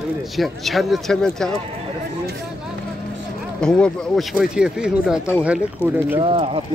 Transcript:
شحال الثمن تاعو؟ هو واش بغيتيه فيه ولا عطاوها لك ولا؟ لا.